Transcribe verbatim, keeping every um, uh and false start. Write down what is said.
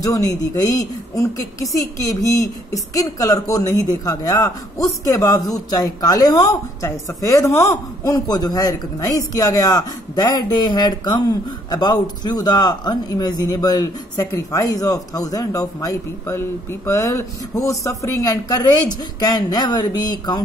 जो नहीं दी गई, उनके किसी के भी स्किन कलर को नहीं देखा गया। उसके बावजूद चाहे काले हों चाहे सफेद हों, उनको जो है रिकॉग्नाइज किया गया। That day had come about through the unimaginable sacrifice of thousand of my people people whose suffering and courage can never be count.